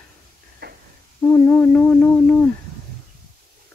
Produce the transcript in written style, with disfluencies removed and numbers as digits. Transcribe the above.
นู่นนู่นนู่นนู่นนู่น